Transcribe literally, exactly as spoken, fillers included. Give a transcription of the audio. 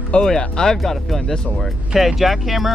Oh yeah, I've got a feeling this will work. Okay, jackhammer.